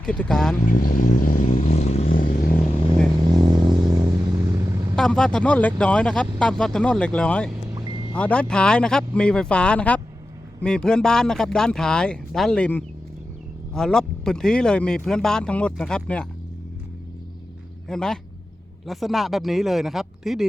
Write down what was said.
กิจการ นี่ ตามฟ้าถนนเล็กน้อยนะครับตามฟ้าถนนเล็กน้อย ด้านท้ายนะครับ มีไฟฟ้านะครับ มีเพื่อนบ้านนะครับ ด้านท้ายด้านริม รอบพื้นที่เลยมีเพื่อนบ้านทั้งหมดนะครับเนี่ย เห็นไหม ลักษณะแบบนี้เลยนะครับ ที่ดิน